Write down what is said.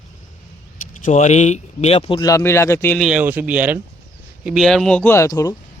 ચોરી 2 ફૂટ લાંબી લાગે તે લઈ આવ્યો છું બિયારણ. એ બિયારણ મોંઘું આવે થોડું.